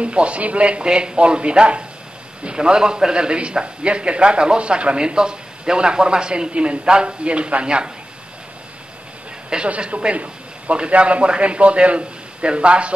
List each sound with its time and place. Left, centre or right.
0.0 s a man's voice: right
9.7 s a man's voice: right